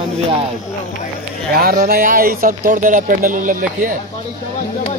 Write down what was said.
यार रोना यार ये सब तोड़ दे रहा पेंडल उंडल देखिए।